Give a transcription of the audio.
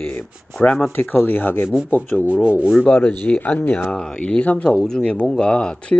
Grammatically하게 문법적으로 올바르지 않냐. 1, 2, 3, 4, 5 중에 뭔가 틀려.